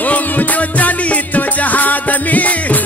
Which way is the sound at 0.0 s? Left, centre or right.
Left.